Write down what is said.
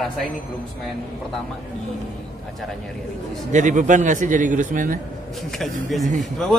Rasa ini groomsman pertama di acaranya Ria Ricis. Jadi beban gak sih jadi groomsman? Enggak juga sih. Cuma gue